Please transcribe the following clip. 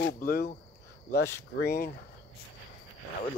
Blue, lush green. I would